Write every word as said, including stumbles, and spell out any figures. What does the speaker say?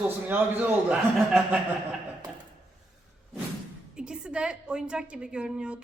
Olsun ya, güzel oldu. İkisi de oyuncak gibi görünüyordu.